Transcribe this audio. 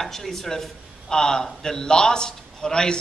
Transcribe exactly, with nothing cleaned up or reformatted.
Actually sort of uh, the last horizon.